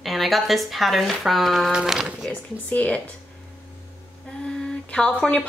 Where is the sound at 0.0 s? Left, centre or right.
Centre.